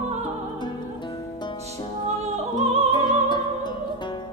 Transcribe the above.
Shall all